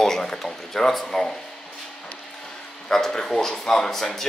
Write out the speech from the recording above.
Сложно к этому придираться, но когда ты приходишь устанавливать сантехнику,